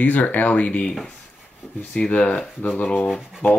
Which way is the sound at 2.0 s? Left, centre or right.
Left.